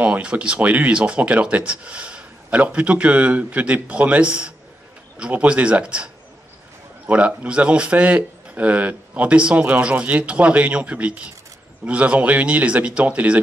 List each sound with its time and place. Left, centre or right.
0.0 s speech: centre
7.1 s speech: centre